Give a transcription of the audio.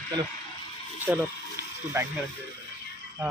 चलो चलो। इसको बैग में रख दे।